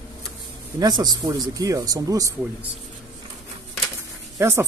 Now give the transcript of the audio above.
E nessas folhas aqui, ó, são duas folhas. Essa